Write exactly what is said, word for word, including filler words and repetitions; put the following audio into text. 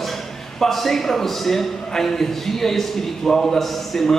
Passei para você a energia espiritual da semana.